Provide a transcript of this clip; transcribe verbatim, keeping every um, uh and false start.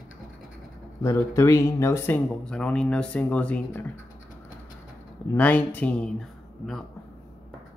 Little three, no singles. I don't need no singles either. nineteen, no.